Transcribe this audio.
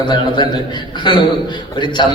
തന്നെ ഒരു.